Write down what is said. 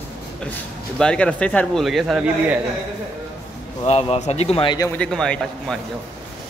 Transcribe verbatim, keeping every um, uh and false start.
बाहर का रास्ता ही सर भूल गए सर, अभी भी है। वाह वाह सर जी, घुमाई जाओ मुझे, घुमाई घुमाई जाओ।